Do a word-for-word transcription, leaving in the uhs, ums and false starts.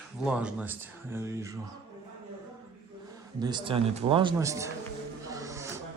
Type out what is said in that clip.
Влажность, я вижу. Здесь тянет влажность.